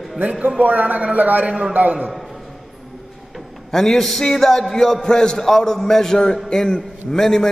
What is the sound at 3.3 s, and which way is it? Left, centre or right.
A man's voice, centre.